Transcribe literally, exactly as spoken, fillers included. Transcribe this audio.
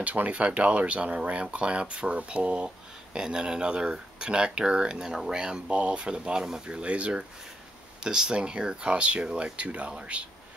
twenty-five dollars on a ram clamp for a pole, and then another connector, and then a ram ball for the bottom of your laser. This thing here costs you like two dollars.